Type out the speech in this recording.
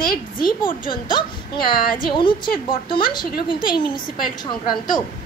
ZG পর্যন্ত যে অনুচ্ছেদ বর্তমান, সেগুলো কিন্তু এই মিউনিসিপ্যাল সংক্রান্ত।